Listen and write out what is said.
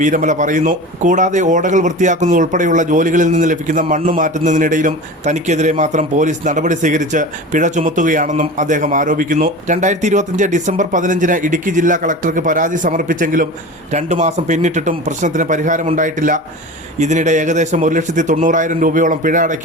വീരമല പറയുന്നു. കൂടാതെ ഓടകൾ വൃത്തിയാക്കുന്നതുൾപ്പെടെയുള്ള ജോലികളിൽ നിന്ന് ലഭിക്കുന്ന മണ്ണ് മാറ്റുന്നതിനിടയിലും തനിക്കെതിരെ മാത്രം പോലീസ് നടപടി സ്വീകരിച്ച് പിഴ ചുമത്തുകയാണെന്നും അദ്ദേഹം ആരോപിക്കുന്നു. 2025 ഡിസംബർ 15-ന് ഇടുക്കി ജില്ലാ കളക്ടർക്ക് പരാതി സമർപ്പിച്ചെങ്കിലും 2 മാസം പിന്നിട്ടിട്ടും പ്രശ്നത്തിന് പരിഹാരമുണ്ടായിട്ടില്ല. ഇതിനിടെ ഏകദേശം 1,90,000 രൂപയോളം പിഴ.